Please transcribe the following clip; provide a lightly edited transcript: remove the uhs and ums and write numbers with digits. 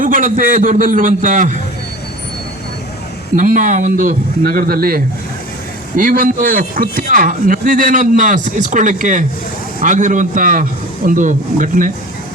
ಭೂಗೋಳತೆ ದೂರದಲ್ಲಿರುವಂಥ ನಮ್ಮ ಒಂದು ನಗರದಲ್ಲಿ ಈ ಒಂದು ಕೃತ್ಯ ನಡೆದಿದೆ ಅನ್ನೋದನ್ನ ಸಹಿಸ್ಕೊಳ್ಳಿಕ್ಕೆ ಆಗದಿರುವಂಥ ಒಂದು ಘಟನೆ.